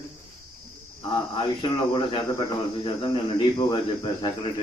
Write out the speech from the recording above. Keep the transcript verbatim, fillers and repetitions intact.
ఆ- ఆ విషయంలో కూడా శ్రద్ధ పెట్టవలసి చేత నిన్న డిపో గారు చెప్పారు, సెక్రటరీ.